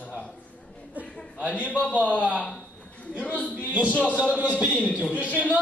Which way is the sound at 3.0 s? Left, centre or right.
Left.